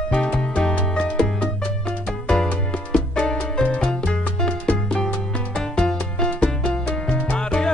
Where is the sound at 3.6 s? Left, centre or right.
Left.